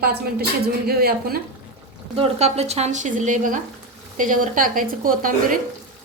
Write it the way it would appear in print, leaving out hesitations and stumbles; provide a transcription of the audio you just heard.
5 मिनटं शिजवून घेऊया आपण. दोडकं आपलं छान शिजलंय बघा. त्याच्यावर टाकायचं कोथिंबीर.